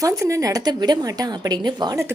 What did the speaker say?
ஃபங்க்ஷனை நடத்த விட மாட்டான் அப்படின்னு வானத்துக்கு.